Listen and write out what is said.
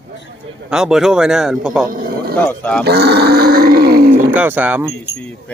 เอาเบอร์โทรไว้นะพ่อ 093 093 448